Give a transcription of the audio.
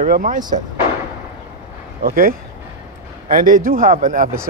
Mindset. Okay? And they do have an adversarial.